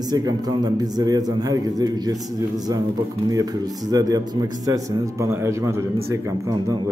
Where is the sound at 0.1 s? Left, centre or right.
Centre.